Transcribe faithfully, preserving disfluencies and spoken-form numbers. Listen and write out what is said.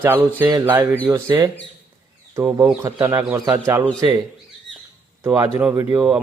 ચાલુ છે, live video છે. તો બહુ ખતરનાક વરસાદ ચાલુ છે. તો આજનો વિડીયો.